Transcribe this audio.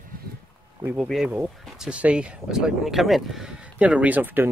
We will be able to see what it's like when you come in. The other reason for doing